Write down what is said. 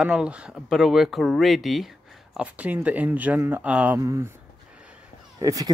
Done a bit of work already. I've cleaned the engine. If you can